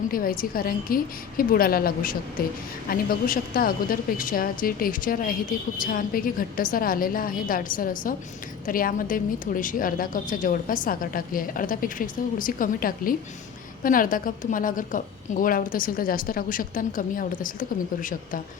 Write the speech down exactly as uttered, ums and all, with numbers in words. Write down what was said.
ठेवायची, कारण की ही बुडाला लागू शकते. आणि बघू शकता, अगोदरपेक्षा जे टेक्स्चर आहे ते खूप छानपैकी घट्टसर आलेलं आहे, दाटसर असं. तर यामध्ये मी थोडीशी अर्धा कपच्या जवळपास साखर टाकली आहे. अर्धापेक्षा थोडीशी कमी टाकली, पण अर्धा कप तुम्हाला अगर क गोड आवडत असेल तर जास्त टाकू शकता आणि कमी आवडत असेल तर कमी करू शकता.